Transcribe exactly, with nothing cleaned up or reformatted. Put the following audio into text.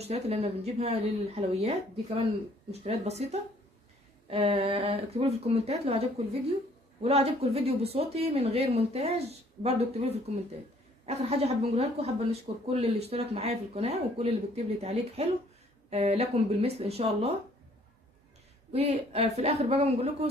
المشتريات اللي إحنا بنجيبها للحلويات دي كمان مشتريات بسيطة. آه، اكتبوا لي في الكومنتات لو عجبكم الفيديو، ولو عجبكم الفيديو بصوتي من غير مونتاج برضو اكتبوا لي في الكومنتات. آخر حاجة حابة نقولها لكم، حابة نشكر كل اللي اشترك معايا في القناة وكل اللي بيكتب لي تعليق حلو، آه لكم بالمثل ان شاء الله. وفي الآخر بقى بنقول لكم.